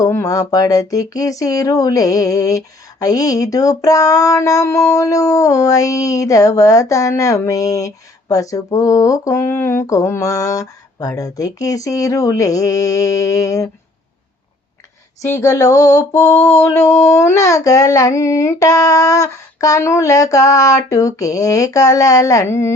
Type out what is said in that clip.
పడతికి సిరులే. ఐదు ప్రాణములు ఐదవతనమే, పసుపు కుంకుమ పడతికి సిరులే. సిగలో పూలు నగలంట, కనుల కాటుకే కలలంట.